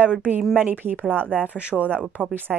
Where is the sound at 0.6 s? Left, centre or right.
Right.